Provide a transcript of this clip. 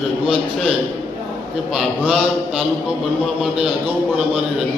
રજૂઆત છે કે ભાભર તાલુકો બનવા માટે અગાઉ પણ અમારી રજૂઆત.